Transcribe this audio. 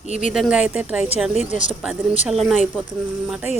ఈ విధంగా అయితే ట్రై చేయండి. జస్ట్ 10 నిమిషాల్లోనే అయిపోతుంది అనమాట.